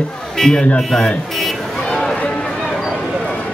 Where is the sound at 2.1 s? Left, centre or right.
Left.